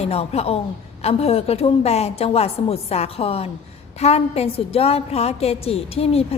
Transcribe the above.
หนองพระองค์ อำเภอกระทุ่มแบน จังหวัดสมุทรสาคร ท่านเป็นสุดยอดพระเกจิที่มีพ